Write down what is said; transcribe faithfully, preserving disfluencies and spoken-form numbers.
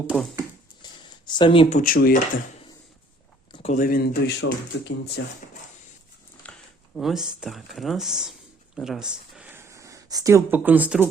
Самі почуєте, коли він дійшов до кінця. Ось так. Раз, раз. Стіл по конструкції.